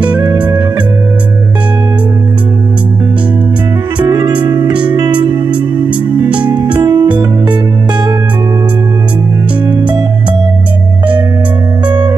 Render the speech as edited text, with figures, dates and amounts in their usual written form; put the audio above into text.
(no speech)